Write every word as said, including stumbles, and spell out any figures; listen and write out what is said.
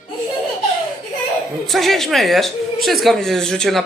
Co się śmiejesz? Wszystko mi w życiu na